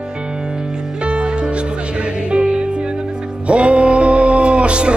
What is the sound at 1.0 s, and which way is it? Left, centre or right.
Music, right.